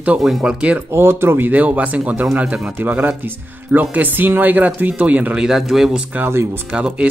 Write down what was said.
O en cualquier otro video vas a encontrar una alternativa gratis. Lo que sí no hay gratuito, y en realidad yo he buscado y buscado, es